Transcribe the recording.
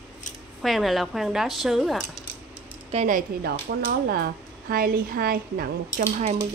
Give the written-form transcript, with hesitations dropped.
Khoen này là khoen đá sứ ạ. Cây này thì đọt của nó là 2 ly 2, nặng 120 g.